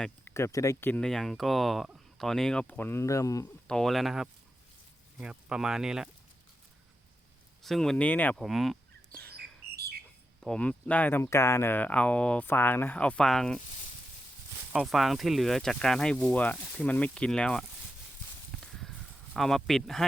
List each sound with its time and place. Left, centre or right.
0.0 s speech: centre
3.8 s speech: centre
7.6 s speech: centre
9.7 s a sound: right
10.4 s speech: centre
14.7 s speech: centre
18.5 s a sound: centre